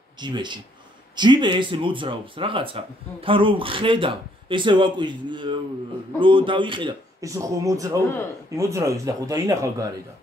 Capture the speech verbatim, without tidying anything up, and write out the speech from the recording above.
ჯიბეში. ჯიბე ესე მოძრაობს რაღაცა, თან რო ხედავ, ესე ვაკვირ რო დავიხედავ, ესე ხო მოძრაობ, იმოძრავებს და ხო დაინახავ გარედან.